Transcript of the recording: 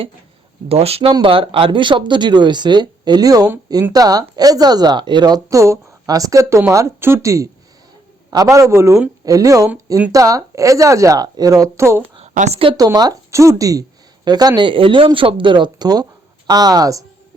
10 নম্বর আরবি শব্দটি রয়েছে এলিয়ম ইনতা এজাজা, এর অর্থ আজকে তোমার ছুটি। আবারও বলুন, এলিয়ম ইনতা এজাজা, এর অর্থ আজকে তোমার ছুটি। এখানে এলিয়ম শব্দের অর্থ আজ।